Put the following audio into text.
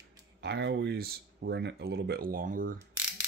I always run it a little bit longer.